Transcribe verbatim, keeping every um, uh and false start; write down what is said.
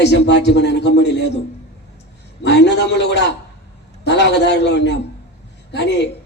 Telugu Desam party మన వెనకమ్మడి లేదు. మా అన్నదమ్ములు కూడా తలా ఒక దారిలో ఉన్నాం. కానీ.